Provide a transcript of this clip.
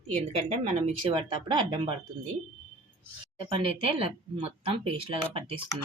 ఎందుకంటే మనం మిక్సీ పడేటప్పుడు అడ్డం పడుతుంది. చింతపండు అయితే మొత్తం పేస్ట్ లాగా పట్టేస్తుంది.